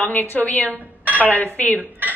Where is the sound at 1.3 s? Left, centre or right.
Left.